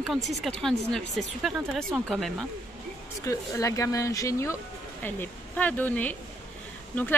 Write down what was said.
56,99, c'est super intéressant quand même, hein, parce que la gamme Ingenio, elle n'est pas donnée. Donc là,